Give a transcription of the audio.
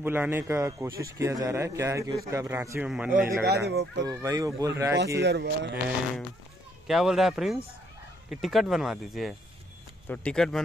बुलाने का कोशिश किया जा रहा है। क्या है कि उसका अब रांची में मन नहीं लग रहा है, तो वही वो बोल रहा है कि क्या बोल रहा है प्रिंस कि टिकट बनवा दीजिए। तो टिकट।